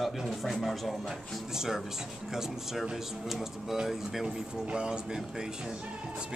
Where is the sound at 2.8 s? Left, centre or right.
Centre.